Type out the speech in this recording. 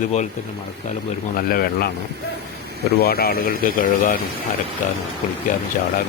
ഇതുപോലെ തന്നെ മഴക്കാലം വരുമ്പോൾ നല്ല വെള്ളമാണ്. ഒരുപാട് ആളുകൾക്ക് കഴുകാനും അരക്കാനും കുളിക്കാനും ചാടാനും.